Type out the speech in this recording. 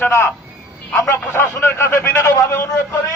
না। আমরা প্রশাসনের কাছে বিনীতভাবে অনুরোধ করি।